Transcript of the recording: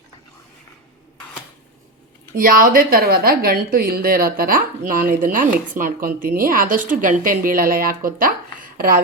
ಯಾವುದೇ ಥರವಾದ ಗಂಟು ಇಲ್ಲದೆ ಇರೋ ಥರ ನಾನು ಇದನ್ನು ಮಿಕ್ಸ್ ಮಾಡ್ಕೊತೀನಿ. ಆದಷ್ಟು ಗಂಟೇನು ಬೀಳಲ್ಲ, ಯಾಕೆ ಗೊತ್ತಾ? ರವೆ.